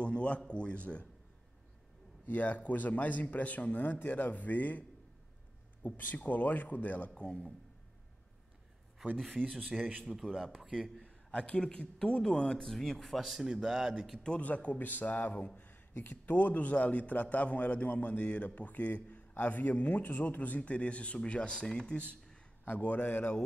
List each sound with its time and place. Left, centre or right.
0.0 s a sound: left
0.5 s speech: left
2.2 s a man's voice: left
9.2 s speech: centre
9.8 s a man's voice: right
10.0 s speech: centre
11.2 s speech: centre
12.7 s speech: centre
13.2 s speech: centre
14.2 s a man's voice: left
22.7 s a man's voice: left